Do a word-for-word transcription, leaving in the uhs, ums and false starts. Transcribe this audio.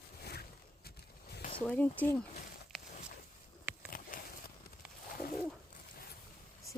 สวยจริงๆโอ้